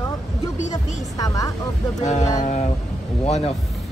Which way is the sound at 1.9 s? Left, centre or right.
Left.